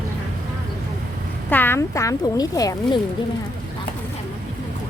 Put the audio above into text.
สามถุงนี่แถมหนึ่งใช่ไหมคะ สามถุงแถมน้ำพริกหนึ่งขวด